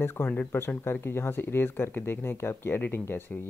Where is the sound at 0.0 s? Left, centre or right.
Left.